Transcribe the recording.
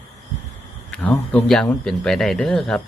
เอาทุกอย่างมันเป็นไปได้เด้อครับ